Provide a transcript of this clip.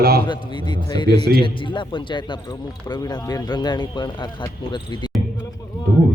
મુહૂર્ત વિધિ થઈ રહી છે. જિલ્લા પંચાયતના પ્રમુખ પ્રવીણાબેન રંગાણી પણ આ ખાતમુહૂર્ત વિધિ દૂર.